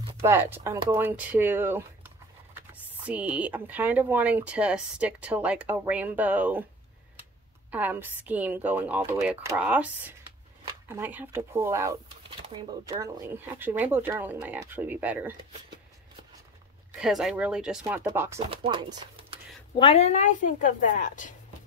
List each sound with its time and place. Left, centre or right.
0.0 s speech: centre
7.7 s speech: centre
17.0 s speech: centre
19.8 s a woman's voice: left